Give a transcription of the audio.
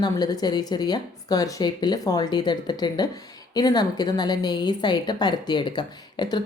നമ്മളിത് ചെറിയ ചെറിയ സ്ക്വയർ ഷേപ്പിൽ ഫോൾഡ് ചെയ്തെടുത്തിട്ടുണ്ട്. ഇനി നമുക്കിത് നല്ല നൈസായിട്ട് പരത്തിയെടുക്കാം. എത്ര